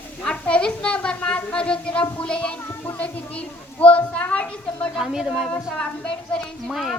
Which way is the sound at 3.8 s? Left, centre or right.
Centre.